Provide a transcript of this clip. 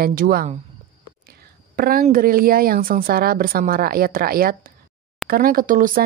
Juang. Perang gerilya yang sengsara bersama rakyat-rakyat karena ketulusan.